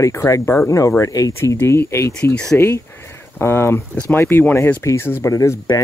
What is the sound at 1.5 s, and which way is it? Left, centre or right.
Speech, left.